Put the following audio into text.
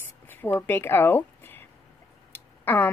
For Big O.